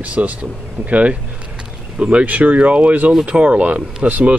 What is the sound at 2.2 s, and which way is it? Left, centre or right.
Speech, right.